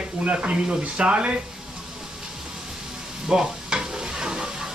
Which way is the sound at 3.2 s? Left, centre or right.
Centre.